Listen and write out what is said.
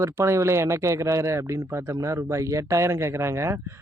விற்பனை விலை என்ன கேட்குறாரு அப்படின்னு பார்த்தோம்னா ரூபாய் 8000 கேட்குறாங்க.